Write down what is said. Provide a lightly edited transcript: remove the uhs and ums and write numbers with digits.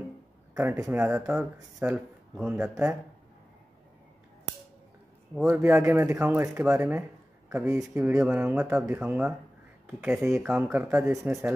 Current इसमें आ जाता है और सेल्फ घूम जाता है। और भी आगे मैं दिखाऊंगा इसके बारे में, कभी इसकी वीडियो बनाऊंगा तब दिखाऊंगा कि कैसे ये काम करता है। जो इसमें सेल्फ।